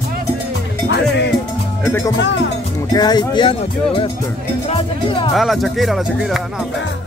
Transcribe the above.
Este como que es haitiano, este. Ah, la Shakira, la Shakira, no, hombre.